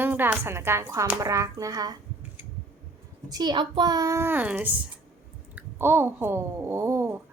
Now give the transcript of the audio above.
รื่องราวสถานการณ์ความรักนะคะ Three of Wands โอ้โห